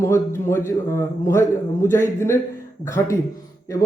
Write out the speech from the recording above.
মুজাহিদিনের ঘাঁটি। এবং।